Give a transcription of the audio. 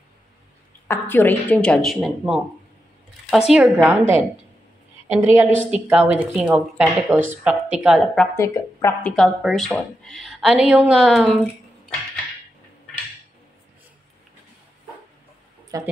Accurate yung judgment mo. Kasi you're grounded. And realistic ka with the King of Pentacles, practical person. Ano yung